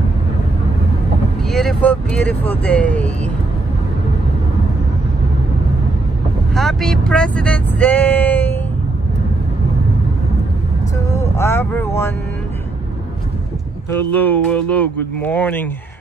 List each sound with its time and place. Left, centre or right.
1.4 s speech: centre
6.5 s speech: centre
11.0 s speech: centre
13.9 s speech: centre